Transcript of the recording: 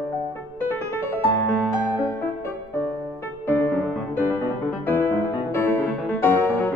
(no speech)